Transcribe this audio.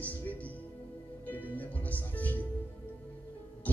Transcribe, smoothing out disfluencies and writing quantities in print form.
Is ready, but the laborers are few.